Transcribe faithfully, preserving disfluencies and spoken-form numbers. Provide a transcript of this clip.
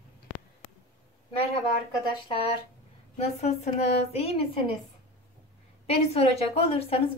Merhaba arkadaşlar. Nasılsınız? İyi misiniz? Beni soracak olursanız.